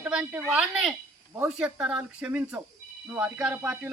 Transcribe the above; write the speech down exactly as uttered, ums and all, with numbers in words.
అటువంటి వాణ్ణి భవిష్యత్ తరాలు క్షమించవు. నువ్వు అధికార పార్టీలో.